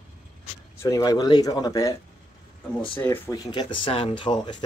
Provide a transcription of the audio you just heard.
So anyway, we'll leave it on a bit and we'll see if we can get the sand hot, if